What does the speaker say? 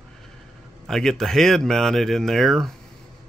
I get the head mounted in there.